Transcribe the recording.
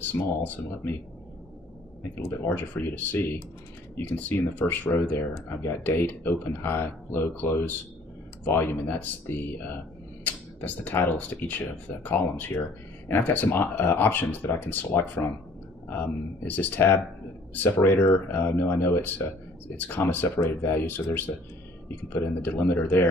Small, so let me make it a little bit larger for you to see. You can see in the first row there, I've got date, open, high, low, close, volume, and that's the titles to each of the columns here. And I've got some options that I can select from. Is this tab separator? No, I know it's comma separated value, so there's the, you can put in the delimiter there.